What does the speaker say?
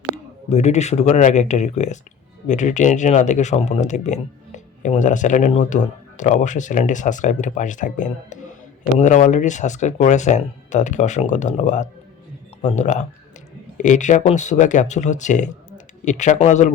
ভিডিওটি শুরু করার আগে একটা রিকোয়েস্ট, ভিডিওটি টেনে টেনে না দেখে সম্পূর্ণ দেখবেন এবং যারা চ্যানেলে নতুন তারা অবশ্যই চ্যানেলটি সাবস্ক্রাইব করে পাশে থাকবেন এবং যারা অলরেডি সাবস্ক্রাইব করেছেন তাদেরকে অসংখ্য ধন্যবাদ। বন্ধুরা, ইট্রাকন সুবা ক্যাপসুল হচ্ছে ইট্রাকোনাজল।